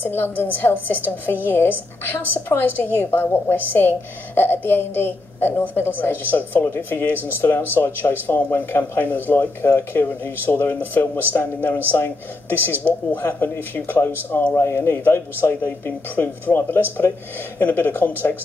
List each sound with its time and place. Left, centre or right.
0.0 s a woman's voice: left